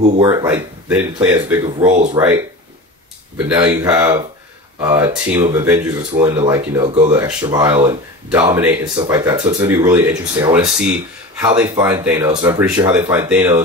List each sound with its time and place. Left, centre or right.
0.2 s speech: centre
1.6 s speech: centre
2.1 s speech: centre
7.1 s speech: centre